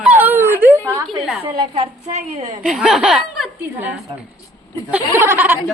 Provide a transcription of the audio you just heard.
ಹೌದು. ಎಲ್ಲ ಖರ್ಚಾಗಿದೆ. ಗೊತ್ತಿಲ್ಲ.